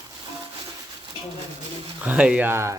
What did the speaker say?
Aya.